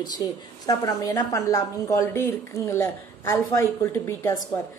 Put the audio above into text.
So அப்போ நம்ம என்ன பண்ணலாம்? இங்கே already இருக்குங்கள alpha equal to beta square.